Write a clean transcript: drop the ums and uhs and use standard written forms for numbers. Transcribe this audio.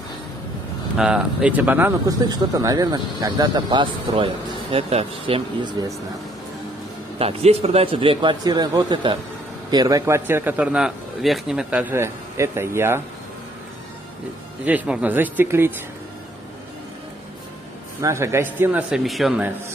Эти бананы кусты что-то, наверное, когда-то построят. Это всем известно. Так, здесь продаются две квартиры. Вот это первая квартира, которая на верхнем этаже. Это я. Здесь можно застеклить. Наша гостиная, совмещенная с